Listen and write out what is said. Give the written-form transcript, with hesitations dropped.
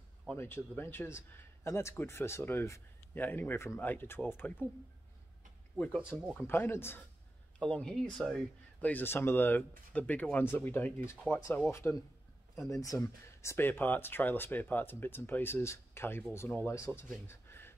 on each of the benches, and that's good for sort of, yeah, anywhere from 8 to 12 people. We've got some more components along here, so these are some of the bigger ones that we don't use quite so often, and then some spare parts, trailer spare parts and bits and pieces, cables and all those sorts of things.